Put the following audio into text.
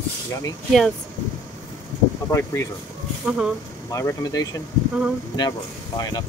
You got me? Yes. Upright freezer. My recommendation, never buy an